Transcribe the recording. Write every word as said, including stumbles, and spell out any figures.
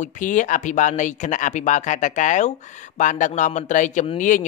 ភា អភិបាលនៃគណៈអភិបាលខេត្តតាកែវ បានដឹកនាំមន្ត្រីជំនាញ។